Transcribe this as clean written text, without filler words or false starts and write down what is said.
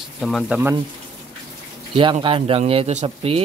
Teman-teman yang kandangnya itu sepi,